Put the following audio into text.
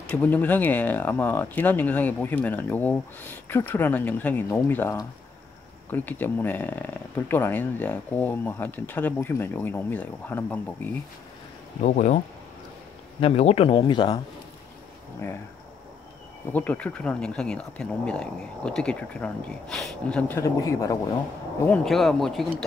저번 영상에 아마 지난 영상에 보시면은 요거 추출하는 영상이 나옵니다. 그렇기 때문에 별도로 안 했는데 그거 뭐 하여튼 찾아보시면 여기 나옵니다. 요거 하는 방법이 나오고요. 그 다음에 요것도 나옵니다. 예. 요것도 추출하는 영상이 앞에 나옵니다. 여기 어떻게 추출하는지 영상 찾아보시기 바라고요. 요거는 제가 뭐 지금.